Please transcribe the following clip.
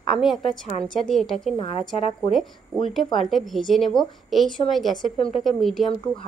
আমি একটা ছাঁচা দিয়ে এটাকে নাড়াচাড়া করে উল্টে পাল্টে ভেজে নেব। এই সময় গ্যাসের ফ্লেমটাকে মিডিয়াম টু